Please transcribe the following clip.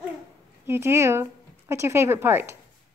You do? What's your favorite part?